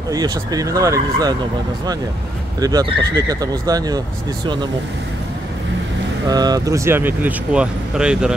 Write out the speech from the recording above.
Ее сейчас переименовали, не знаю новое название. Ребята пошли к этому зданию, снесенному друзьями Кличко, рейдерами.